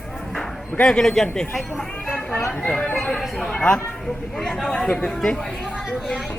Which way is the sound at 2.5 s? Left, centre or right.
Left.